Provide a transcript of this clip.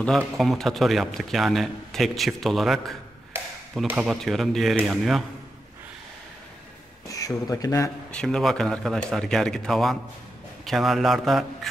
Da komutatör yaptık. Yani tek çift olarak. Bunu kapatıyorum. Diğeri yanıyor. Şuradakine şimdi bakın arkadaşlar, gergi tavan kenarlarda.